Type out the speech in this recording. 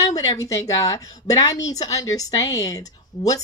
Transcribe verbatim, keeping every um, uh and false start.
With everything, God, but I need to understand what's